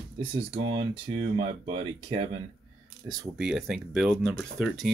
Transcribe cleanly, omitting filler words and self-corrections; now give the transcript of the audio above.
This is going to my buddy Kevin. This will be, I think, build number 13.